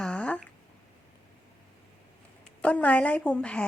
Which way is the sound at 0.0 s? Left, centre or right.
Centre.